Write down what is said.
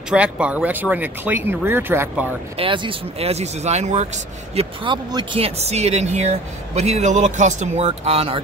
Track bar. We're actually running a Clayton rear track bar. Azzy's from Azzy's Design Works. You probably can't see it in here, but he did a little custom work on our